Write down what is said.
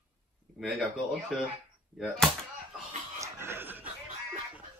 Mẹ gặp cô Út chưa? Dạ.